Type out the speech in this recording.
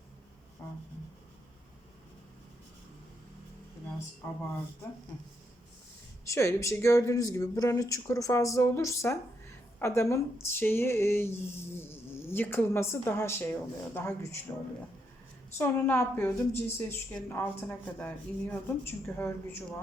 Pardon. Biraz abardı. Şöyle bir şey, gördüğünüz gibi buranın çukuru fazla olursa adamın şeyi yıkılması daha şey oluyor, daha güçlü oluyor. Sonra ne yapıyordum? Cinsiyet üçgenin altına kadar iniyordum. Çünkü hörgücü var.